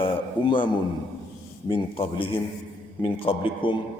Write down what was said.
Umamun min qablihim min qablikum.